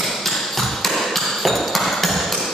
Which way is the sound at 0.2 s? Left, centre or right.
Centre.